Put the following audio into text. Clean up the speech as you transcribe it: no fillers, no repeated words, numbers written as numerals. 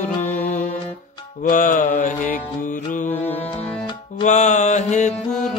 Waheguru Waheguru.